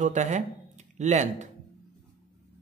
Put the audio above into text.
होता है लेंथ।